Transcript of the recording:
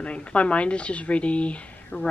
My mind is just really